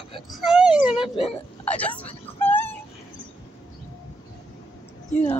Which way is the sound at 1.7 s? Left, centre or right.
Centre.